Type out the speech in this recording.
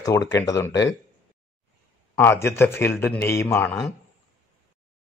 കൊടുക്കേണ്ടതുണ്ട്. ആദ്യത്തെ ഫീൽഡ് നെയിമാണ്.